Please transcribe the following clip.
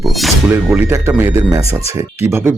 স্কুলের গলিতে একটা মেয়েদের ম্যাচ আছে, কিভাবে।